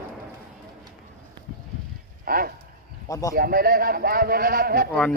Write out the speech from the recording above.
อ่ะ อ่อนบ่ เตรียมไปเลยครับเอาเลยนะครับ อ่อน